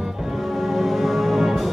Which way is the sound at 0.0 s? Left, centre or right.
Centre.